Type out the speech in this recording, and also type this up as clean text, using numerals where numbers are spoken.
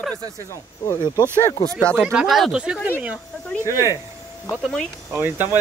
Eu tô seco, os pés estão Eu tô seco também, ó. Deixa eu ver. Bota a mão aí. Ó, então.